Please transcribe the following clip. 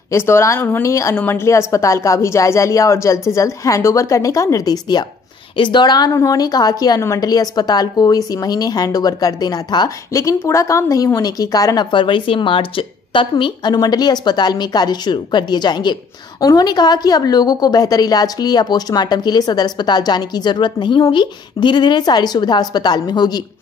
इस दौरान उन्होंने अनुमंडलीय अस्पताल का भी जायजा लिया और जल्द से जल्द हैंडओवर करने का निर्देश दिया। इस दौरान उन्होंने कहा कि अनुमंडलीय अस्पताल को इसी महीने हैंडओवर कर देना था, लेकिन पूरा काम नहीं होने के कारण अब फरवरी से मार्च तक में अनुमंडलीय अस्पताल में कार्य शुरू कर दिए जाएंगे। उन्होंने कहा कि अब लोगों को बेहतर इलाज के लिए या पोस्टमार्टम के लिए सदर अस्पताल जाने की जरूरत नहीं होगी। धीरे धीरे सारी सुविधा अस्पताल में होगी।